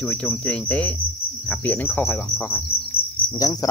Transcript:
ជួយជ្រោមជ្រែងទេអាពាក្យហ្នឹងខុសហើយបងខុសហើយអញ្ចឹង។